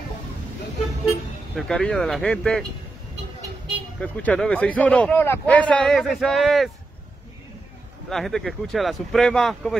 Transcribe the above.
El cariño de la gente que escucha 961. Esa es, esa es. La gente que escucha La Suprema. ¿Cómo